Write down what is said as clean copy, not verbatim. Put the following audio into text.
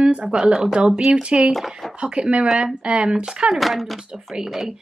I've got a little Doll Beauty pocket mirror, just kind of random stuff really.